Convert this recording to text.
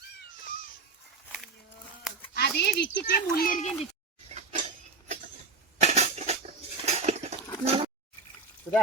అది విక్కికి ముళ్ళు ఇరిగింది.